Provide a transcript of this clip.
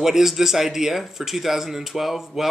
What is this idea for 2012? Well,